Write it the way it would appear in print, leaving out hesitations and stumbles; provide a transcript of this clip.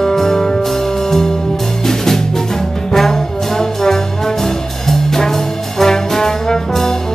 (no speech)